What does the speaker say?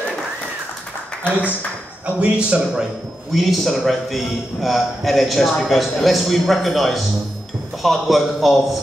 And we need to celebrate. We need to celebrate the NHS because unless we recognise the hard work of